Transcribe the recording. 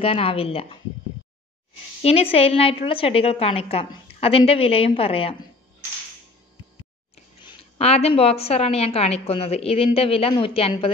നൽകാനാവില്ല. ഇനി സെയിലിനായിട്ടുള്ള ചെടികൾ കാണിക്കാം, അതിന്റെ വിലയും പറയാം. ആദ്യം ബോക്സറാണ് ഞാൻ കാണിക്കുന്നത്. ഇതിന്റെ വില 150.